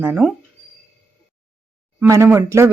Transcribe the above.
మన ఒంట్లో.